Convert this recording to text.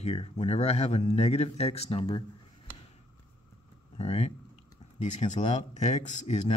Here, whenever I have a negative x number, all right, these cancel out. X is now